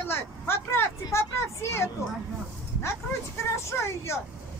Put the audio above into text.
Поправьте, поправьте эту. Накройте хорошо ее.